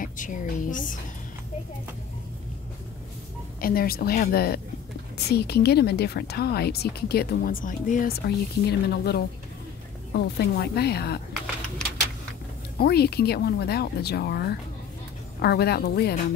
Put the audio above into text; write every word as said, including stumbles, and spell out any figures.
Cherries. And there's, we have the, see, you can get them in different types. You can get the ones like this, or you can get them in a little, little thing like that. Or you can get one without the jar, or without the lid, I mean.